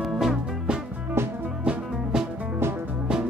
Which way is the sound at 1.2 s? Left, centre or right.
Right.